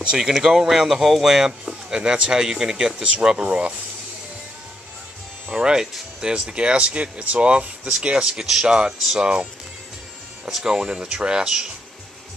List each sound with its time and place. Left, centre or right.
0.1 s speech: centre
2.0 s speech: right
3.0 s speech: right
5.5 s speech: centre
10.5 s speech: centre